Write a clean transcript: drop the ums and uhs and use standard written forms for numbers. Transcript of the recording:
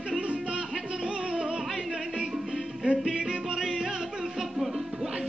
السطاح تروح عيناني اديني برية بالخف.